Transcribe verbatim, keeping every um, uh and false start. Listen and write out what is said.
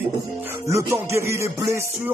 Le temps guérit les blessures.